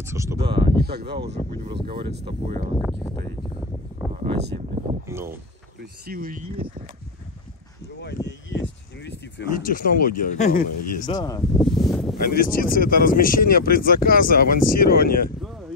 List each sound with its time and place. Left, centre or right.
0.0 s speech: centre
0.5 s speech: right
1.3 s speech: centre
4.1 s a sound: right
5.0 s speech: centre
5.8 s speech: right
8.3 s a sound: left
10.0 s speech: left; by 12.2 s centre
12.2 s speech: left